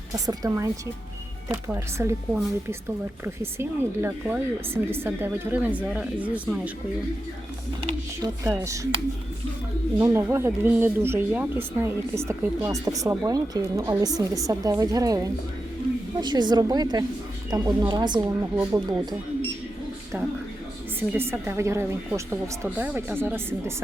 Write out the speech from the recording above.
В асортименті тепер силіконовий пістолет професійний для клею 79 гривень зараз зі знижкою. Що теж, ну, на вигляд він не дуже якісний, якийсь такий пластик слабенький, ну, але 79 гривень. Ну, щось зробити там одноразово могло би бути. Так, 79 гривень коштував 109, а зараз 70.